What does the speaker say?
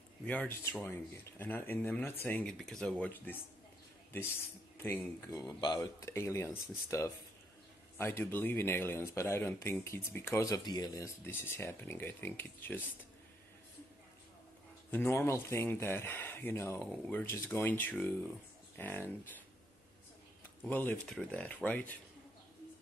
We are destroying it. And I'm not saying it because I watched this thing about aliens and stuff. I do believe in aliens, but I don't think it's because of the aliens that this is happening. I think it's just the normal thing that, you know, we're just going through, and we'll live through that, right?